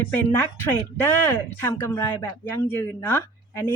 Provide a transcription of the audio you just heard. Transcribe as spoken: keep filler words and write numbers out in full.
เป็นนักเทรดเดอร์ทำกำไรแบบยั่งยืนเนาะอันนี้